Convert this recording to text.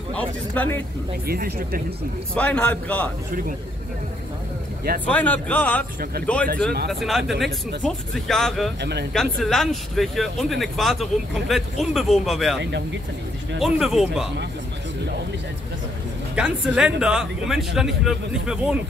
Auf diesem Planeten. Gehen Sie ein Stück da hinten. 2,5 Grad. Entschuldigung. Ja, 2,5 Grad bedeutet, dass innerhalb der nächsten 50 Jahre ganze Landstriche um den Äquator rum komplett unbewohnbar werden. Nein, darum geht's ja nicht. Unbewohnbar. Auch nicht als Presse. Ganze Länder, wo Menschen dann nicht mehr wohnen.